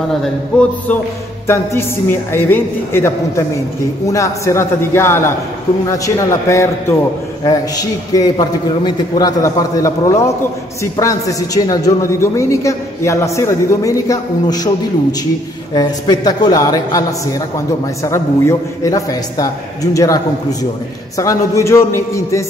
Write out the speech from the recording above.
Del Pozzo, tantissimi eventi ed appuntamenti, una serata di gala con una cena all'aperto chic e particolarmente curata da parte della Proloco, si pranza e si cena il giorno di domenica e alla sera di domenica uno show di luci spettacolare alla sera, quando ormai sarà buio e la festa giungerà a conclusione. Saranno 2 giorni intensissimi.